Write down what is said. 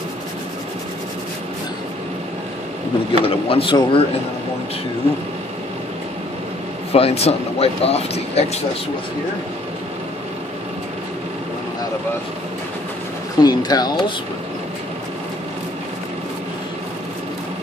I'm going to give it a once over, and then I'm going to find something to wipe off the excess with here. Running out of clean towels.